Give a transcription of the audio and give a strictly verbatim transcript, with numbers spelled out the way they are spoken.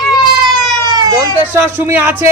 দন্তেশ্বর সুমি আছে।